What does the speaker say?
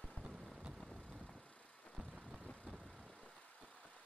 (no speech)